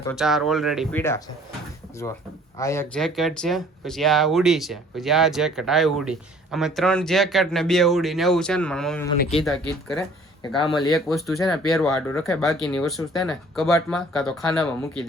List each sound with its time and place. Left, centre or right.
0.0 s speech: centre
2.6 s speech: centre
10.4 s speech: centre
10.8 s speech: centre